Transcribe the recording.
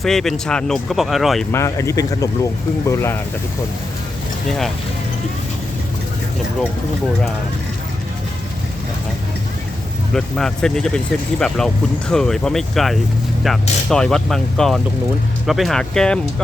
เฟ่เป็นชานมก็บอกอร่อยมาก อันนี้เป็นขนมรวงผึ้งโบราณจ้ะทุกคน นี่ค่ะ ขนมรวงผึ้งโบราณ นะฮะ เลิศมากเส้นนี้จะเป็นเส้นที่แบบเราคุ้นเคย เพราะไม่ไกลจากซอยวัดมังกรตรงนู้น เราไปหาแก้ม